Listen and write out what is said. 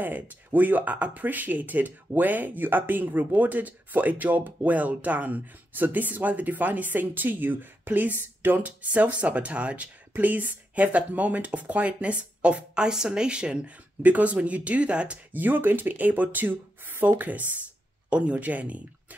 Where you are appreciated, where you are being rewarded for a job well done. So this is why the divine is saying to you, please don't self-sabotage. Please have that moment of quietness, of isolation, because when you do that, you are going to be able to focus on your journey.